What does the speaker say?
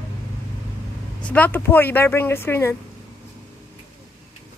It's about to pour. You better bring your screen in.